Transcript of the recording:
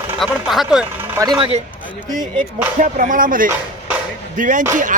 आपण पाहतोय पाठीमागे की एक मोठ्या प्रमाणामध्ये दिव्यांची.